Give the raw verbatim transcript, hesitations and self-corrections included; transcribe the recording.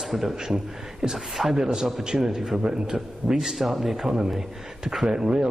Production is a fabulous opportunity for Britain to restart the economy, to create real